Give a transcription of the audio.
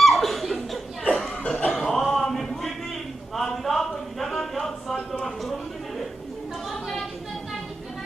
Gitsin yani. Aa, mümkün değil. Nadide abla, gidemem ya, bu saatte bakkala mı gidilir? Tamam ya, gitmezsen gitme.